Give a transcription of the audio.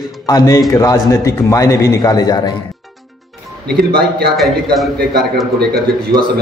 अनेक राजनीतिक मायने भी निकाले जा रहे हैं। निखिल भाई, क्या कहेंगे कल के कार्यक्रम को लेकर जो युवा सम्मेलन?